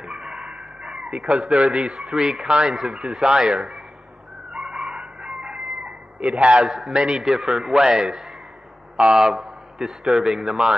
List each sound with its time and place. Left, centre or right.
0.0 s chicken: centre
1.5 s a man's voice: centre
4.5 s chicken: centre
4.7 s chicken: centre
5.9 s cat: right
6.6 s a man's voice: centre